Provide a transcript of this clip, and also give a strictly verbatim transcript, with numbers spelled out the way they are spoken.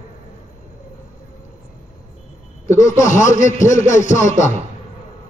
कि दोस्तों, हार जीत खेल का हिस्सा होता है।